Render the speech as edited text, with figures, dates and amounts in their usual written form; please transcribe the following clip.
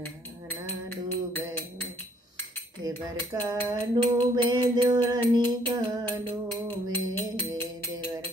ना डूबे हो। देवर का डूबे देवरानी का डूबे, देवर।